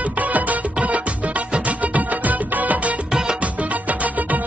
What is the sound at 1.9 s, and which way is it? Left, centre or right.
Music, right.